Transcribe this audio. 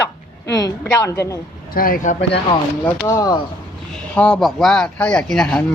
อืมปัญญาอ่อนเกินเลย ใช่ครับปัญญาอ่อนแล้วก็ พ่อบอกว่าถ้าอยากกินอาหาร